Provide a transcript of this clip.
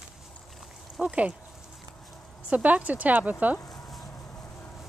Okay, so back to Tabitha.